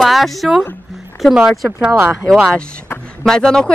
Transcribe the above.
Acho que o norte é pra lá, eu acho. Mas eu não conheço.